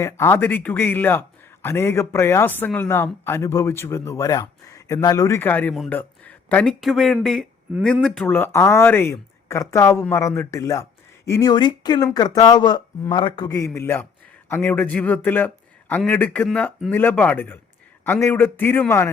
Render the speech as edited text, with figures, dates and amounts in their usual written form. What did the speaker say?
ആദരിക്കുകയില്ല. അനേക പ്രയാസങ്ങൾ നാം അനുഭവിച്ചുവെന്ന് വരാം. എന്നാൽ ഒരു കാര്യമുണ്ട്, തനിക്കു വേണ്ടി നിന്നിട്ടുള്ള ആരെയും കർത്താവ് മറന്നിട്ടില്ല. ഇനി ഒരിക്കലും കർത്താവ് മറക്കുകയുമില്ല. അങ്ങയുടെ ജീവിതത്തിൽ അങ്ങെടുക്കുന്ന നിലപാടുകൾ, അങ്ങയുടെ തീരുമാനങ്ങൾ.